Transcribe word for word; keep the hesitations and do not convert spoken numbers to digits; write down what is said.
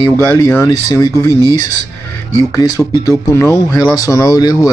O Galeano e sem o Igor Vinícius, e o Crespo optou por não relacionar o Orejuela.